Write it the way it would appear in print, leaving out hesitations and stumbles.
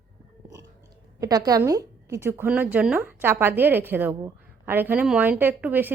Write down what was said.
এটাকে আমি কিছুক্ষণের জন্য চাপা দিয়ে রেখে দেবো। আর এখানে ময়নটা একটু বেশি।